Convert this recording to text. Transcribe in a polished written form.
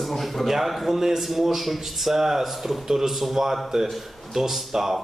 Зможуть продавати. Як вони зможуть це структуризувати доставку?